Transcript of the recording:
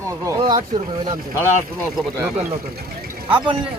हो, 800 रुपये होईल आमचे. 850, 900 बताया. Local local. आपण.